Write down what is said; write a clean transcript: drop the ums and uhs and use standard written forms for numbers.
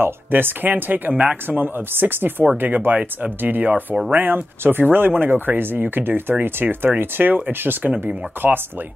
This can take a maximum of 64 gigabytes of DDR4 RAM, so if you really want to go crazy, you could do 32, 32. It's just going to be more costly.